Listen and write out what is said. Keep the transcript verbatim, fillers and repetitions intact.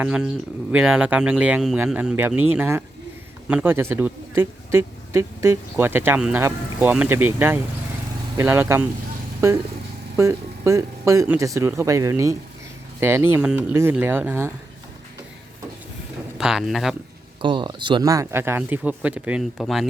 มันเวลาเรากำแรงๆเหมือนอันแบบนี้นะฮะ มันก็จะสะดุดตึกตึกตึกตึกกว่าจะจำนะครับกว่ามันจะเบรกได้ เวลาเรากำปื้อปื้อปื้อปื้อมันจะสะดุดเข้าไปแบบนี้ แต่นี่มันลื่นแล้วนะฮะ ผ่านนะครับ ก็ส่วนมากอาการที่พบก็จะเป็นประมาณนี้